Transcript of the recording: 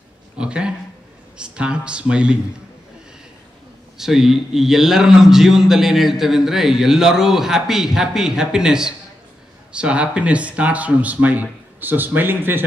Okay, start smiling. So ಈ ಎಲ್ಲರೂ ನಮ್ಮ ಜೀವನದಲ್ಲಿ ಏನು ಹೇಳ್ತೇವೆ ಅಂದರೆ, ಎಲ್ಲರೂ happy, happy, happiness. So happiness starts from smile. So smiling face.